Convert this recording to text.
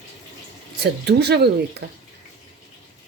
Це дуже велика.